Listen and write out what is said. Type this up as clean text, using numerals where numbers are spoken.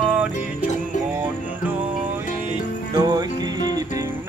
Đi chung một lối, đôi khi tình.